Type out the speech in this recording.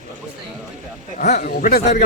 ఒకటేసారి.